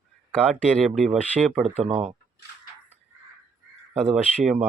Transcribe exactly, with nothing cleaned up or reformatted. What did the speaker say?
காட்டேரி எப்படி வசியப்படுத்தணும், அது வசியமாக.